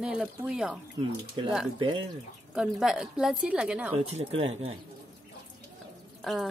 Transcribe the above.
Này là pui à? Ừ, cái là bé. Còn plachit là cái nào? Plachit là cái này, cái này. À.